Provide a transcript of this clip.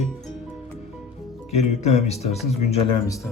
Geri yükleme mi istersiniz, güncelleme mi istersiniz?